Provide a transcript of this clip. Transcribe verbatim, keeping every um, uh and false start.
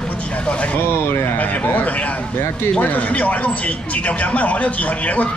好咧，袂要紧。我做生意话讲钱，钱条件莫花了钱，予你来我。